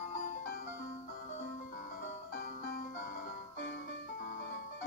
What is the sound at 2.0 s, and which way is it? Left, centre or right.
Music, left.